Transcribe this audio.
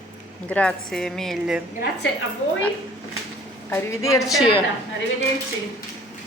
Grazie mille. Grazie a voi. Arrivederci. Buona serata. Arrivederci.